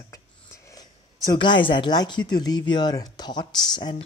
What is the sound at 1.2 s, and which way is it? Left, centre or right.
Speech, centre.